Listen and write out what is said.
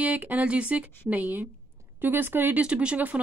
ये एक एनाल्जेसिक नहीं है क्योंकि इसका रीडिस्ट्रीब्यूशन का।